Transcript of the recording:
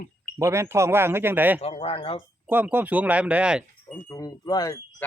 บ่แม่นท้องว่างคือจังได ท้องว่างครับ ความสูงหลายปานใดอ้าย ผมสูงร้อย